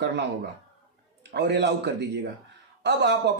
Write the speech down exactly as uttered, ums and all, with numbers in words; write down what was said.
करना होगा और अलाउ कर दीजिएगा। अब आप।